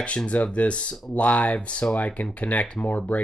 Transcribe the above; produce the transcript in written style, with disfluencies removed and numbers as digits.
Sections of this live so I can connect more break.